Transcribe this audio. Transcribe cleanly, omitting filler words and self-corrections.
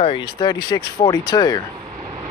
Is 3642.